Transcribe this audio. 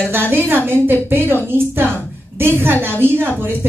Verdaderamente peronista deja la vida por este